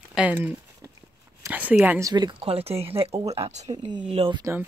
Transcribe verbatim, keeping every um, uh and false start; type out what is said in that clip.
Um, so yeah, and it's really good quality. They all absolutely love them.